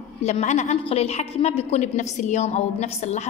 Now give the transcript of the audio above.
لما أنا أنقل الحكي ما بيكون بنفس اليوم أو بنفس اللحظة.